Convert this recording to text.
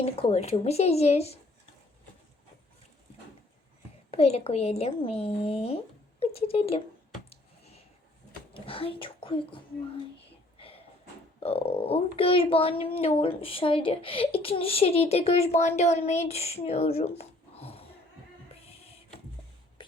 Yeni koltuğumuz hazır. Böyle koyalım mı? Uçuralım. Ay, çok uykum var. Oo, göz bandım da olmuş haydi. İkinci seride göz bandı almayı düşünüyorum.